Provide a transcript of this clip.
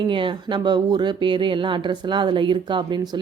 நீங்கள் நம்ம ஊர் பேர் எல்லாம் அட்ரஸ் எல்லாம் அதில் இருக்கா அப்படின்னு சொல்லி.